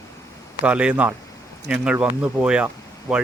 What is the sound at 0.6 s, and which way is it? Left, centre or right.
Speech, centre.